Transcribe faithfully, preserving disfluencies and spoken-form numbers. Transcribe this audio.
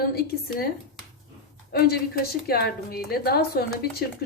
İkisini önce bir kaşık yardımıyla, daha sonra bir çırpıcı.